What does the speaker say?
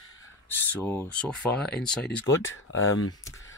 So far inside is good.